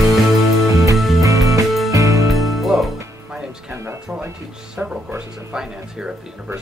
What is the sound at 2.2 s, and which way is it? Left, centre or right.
Music, centre.